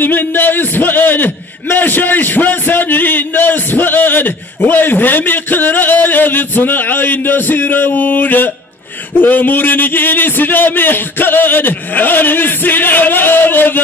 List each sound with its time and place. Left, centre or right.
0.0 s a man's voice: left